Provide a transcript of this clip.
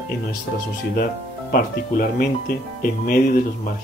En nuestra sociedad, particularmente en medio de los